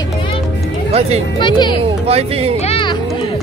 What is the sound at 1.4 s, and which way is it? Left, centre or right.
Speech, centre.